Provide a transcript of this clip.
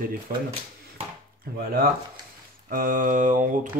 Téléphone. Voilà. On retrouve